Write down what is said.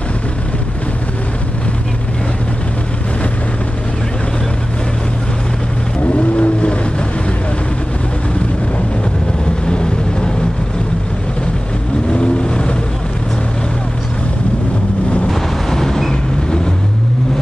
(no speech)